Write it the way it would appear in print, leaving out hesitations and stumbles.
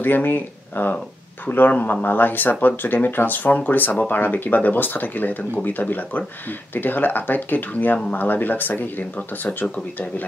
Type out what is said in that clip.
যদি আমি ফুলৰ মালা হিচাপত যদি আমি ট্ৰান্সফৰ্ম কৰি চাব পৰা কিবা ব্যৱস্থা থাকিলেহেঁতেন কবিতাবিলাকৰ, তেতিয়াহ'লে আটাইতকৈ ধুনীয়া মালাবিলাক চাগে হীৰেণ ভট্টাচাৰ্যৰ কবিতাবিলাক।